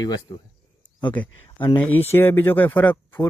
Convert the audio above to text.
વસ્તુ છે. ઓકે, અને એ સિવાય બીજો કોઈ ફરક ફૂટ?